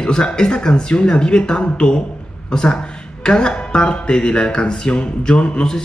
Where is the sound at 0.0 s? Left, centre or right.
Centre.